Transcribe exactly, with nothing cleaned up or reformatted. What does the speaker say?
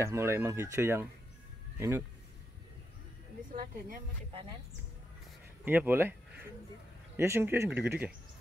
Ya, mulai menghijau yang ini. Ini seladanya mau dipanen? Iya boleh. Ya sing sing gede-gede ya.